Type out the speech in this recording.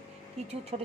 কিছু ছোট।